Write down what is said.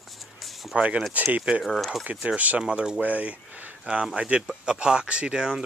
I'm probably going to tape it or hook it there some other way. I did epoxy down the